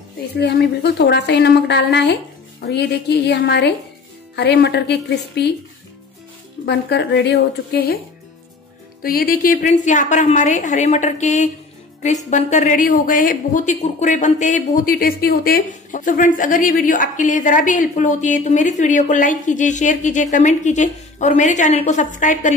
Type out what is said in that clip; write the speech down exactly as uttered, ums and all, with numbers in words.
तो इसलिए हमें बिल्कुल थोड़ा सा ही नमक डालना है। और ये देखिए, ये हमारे हरे मटर के क्रिस्पी बनकर रेडी हो चुके हैं। तो ये देखिए फ्रेंड्स, यहाँ पर हमारे हरे मटर के क्रिस्प बनकर रेडी हो गए हैं। बहुत ही कुरकुरे बनते हैं, बहुत ही टेस्टी होते हैं। तो फ्रेंड्स, अगर ये वीडियो आपके लिए जरा भी हेल्पफुल होती है तो मेरे इस वीडियो को लाइक कीजिए, शेयर कीजिए, कमेंट कीजिए और मेरे चैनल को सब्सक्राइब कर।